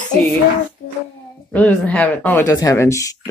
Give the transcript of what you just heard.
See. Really doesn't have it. Oh, it does have